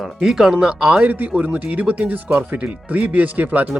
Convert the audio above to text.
ഈ കാണുന്ന 1125 സ്ക്വയർ ഫീറ്റിൽ 3 BHK ഫ്ലാറ്റിന്.